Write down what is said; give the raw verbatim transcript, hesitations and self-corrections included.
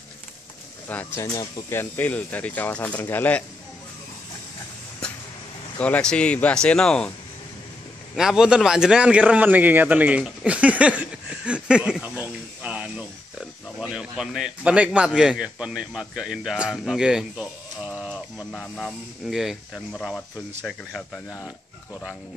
Rajanya bougainville dari kawasan Trenggalek. Koleksi Mbah Seno. Ngapunten, Pak, jenengan nggih remen iki ngeten iki. Namung anu, napa niku, penikmat. Penikmat, nggih. Nggih, penikmat keindahan, tapi Nggih. untuk eh, menanam Nggih. dan merawat bonsai kelihatannya kurang.